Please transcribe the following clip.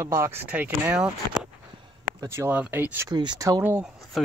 Box taken out, but you'll have 8 screws total.